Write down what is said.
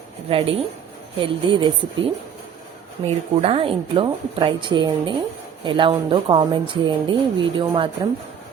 Ready healthy recipe. మీరు కూడా ఇంట్లో ట్రై చేయండి. ఎలా ఉందో కామెంట్ చేయండి. వీడియో మాత్రం.